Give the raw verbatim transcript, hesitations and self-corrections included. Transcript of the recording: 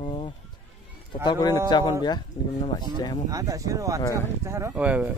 Total kori nekcha kon biya nigimna ma si jai hamu. Ada siro watcha kon chaharo. Oi.